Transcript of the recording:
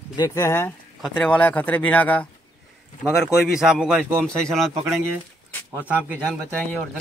देखते हैं खतरे वाला है खतरे बिना का, मगर कोई भी सांप होगा इसको हम सही सलामत पकड़ेंगे और सांप की जान बचाएंगे। और।